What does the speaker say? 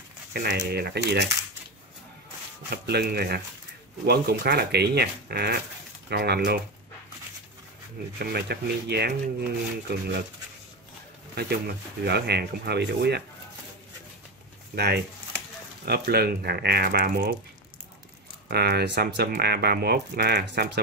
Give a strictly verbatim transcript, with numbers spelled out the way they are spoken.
Cái này là cái gì đây? Ốp lưng này hả? Quấn cũng khá là kỹ nha. À, ngon lành luôn. Trong này chắc miếng dán cường lực. Nói chung là gỡ hàng cũng hơi bị đuối á. Đây, ốp lưng thằng A ba mốt, à, Samsung A ba mốt, à, Samsung.